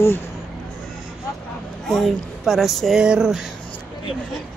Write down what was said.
Para hacer.